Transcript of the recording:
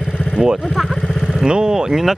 Вот. Вот так? Ну, не на